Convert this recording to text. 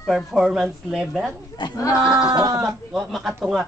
Performance level. Wa makatunga.